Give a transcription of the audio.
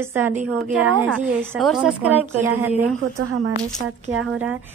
शादी हो गया है जी, ऐसा और सब्सक्राइब किया है। देखो तो हमारे साथ क्या हो रहा है।